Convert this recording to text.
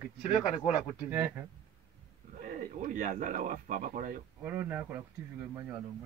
Kibeka tekola ku TV. Oyo yazaala waffe abakolayo. Waliwo naakola ku TV gwemanyi wano.